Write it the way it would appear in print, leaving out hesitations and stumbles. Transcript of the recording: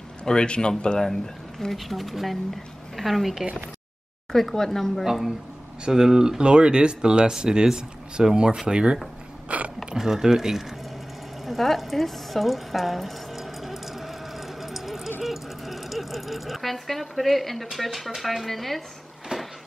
Original blend. Original blend. How to make it? Click what number? So the lower it is, the less it is. So more flavor. So I'll do 8. That is so fast. Clint's gonna put it in the fridge for 5 minutes.